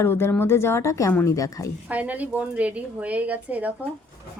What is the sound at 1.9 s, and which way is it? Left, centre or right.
A woman's voice, centre.